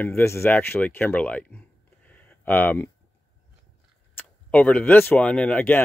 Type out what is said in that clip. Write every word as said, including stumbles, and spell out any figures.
This is actually kimberlite. Um, over to this one, and again,